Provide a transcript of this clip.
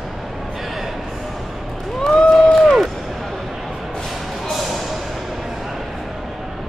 Woo!